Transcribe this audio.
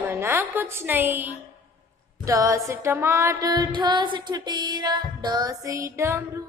मना कुछ नहीं। ट से टमाटर, ठ से ठटेरा, ड से डमरू।